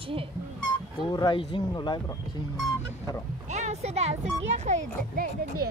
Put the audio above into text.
Purai jing no lai bro, jing tharo. Sudah, segia khai dai dai.